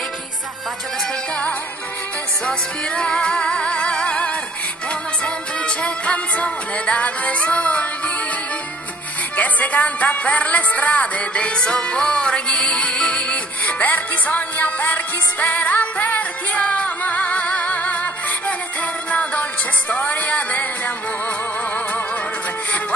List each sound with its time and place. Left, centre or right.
3.0 s music: centre
9.4 s music: left
13.7 s music: left
19.0 s music: left